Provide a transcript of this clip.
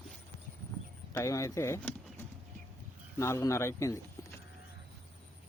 Time అయితే 4:30 అయిపోయింది.